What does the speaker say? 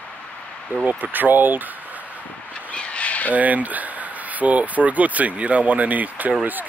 They're all patrolled, and for a good thing. You don't want any terrorists.